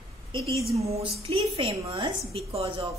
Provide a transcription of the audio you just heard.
It is mostly famous because of